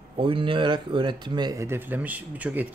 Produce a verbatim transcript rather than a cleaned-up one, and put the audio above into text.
Oyunlayarak öğretimi hedeflemiş birçok etkinlik.